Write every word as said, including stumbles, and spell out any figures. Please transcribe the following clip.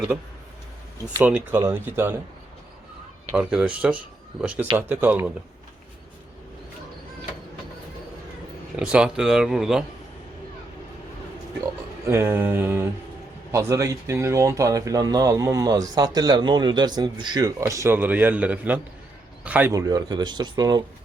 Bu Sonic kalan iki tane. Arkadaşlar, başka sahte kalmadı. Şimdi sahteler burada. Bir, eee, pazara gittiğimde bir on tane falan ne almam lazım. Sahteler ne oluyor derseniz düşüyor aşağılara, yerlere falan kayboluyor arkadaşlar. Sonra.